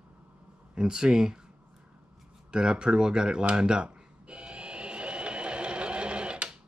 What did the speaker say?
And see that I pretty well got it lined up.